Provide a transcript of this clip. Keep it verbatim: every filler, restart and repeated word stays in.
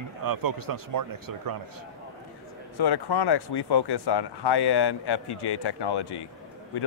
Uh, focused on SmartNICs at Achronix? So at Achronix, we focus on high-end F P G A technology. We